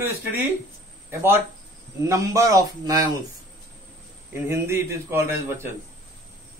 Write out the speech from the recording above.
To study about number of nouns. In Hindi it is called as vachan.